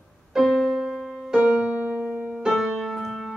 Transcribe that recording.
(no speech)